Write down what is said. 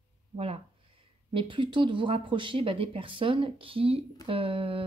Voilà. Mais plutôt de vous rapprocher des personnes qui